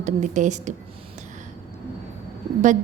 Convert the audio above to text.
ఉంటుంది టేస్ట్.